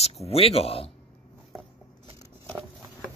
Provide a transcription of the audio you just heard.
Squiggle.